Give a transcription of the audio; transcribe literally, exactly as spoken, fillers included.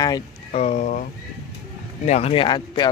អាចអឺអ្នកគ្នាអាចពាក់។